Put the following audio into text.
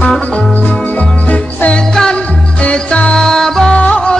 世间的查某。